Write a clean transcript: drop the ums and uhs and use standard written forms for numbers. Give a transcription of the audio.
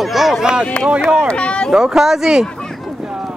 Go, Kazi, it's all yours. Go, Kazi.